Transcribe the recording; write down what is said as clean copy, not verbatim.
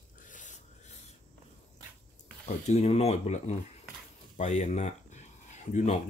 ຂ້ອຍຈື່ຍັງນ້ອຍພຸ້ນລະ ໄປອັນນະ ຢູ່ນອກ